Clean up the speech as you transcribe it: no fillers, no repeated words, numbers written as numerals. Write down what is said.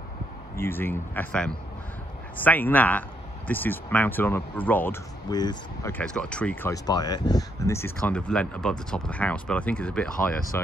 using FM. Saying that, this is mounted on a rod with, okay, it's got a tree close by it, and this is kind of leant above the top of the house, but I think it's a bit higher, so.